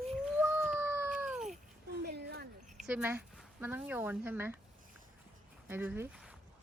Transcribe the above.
ว้าวเมลอน ใช่ไหม มันต้องโยนใช่ไหมไหนดูสิ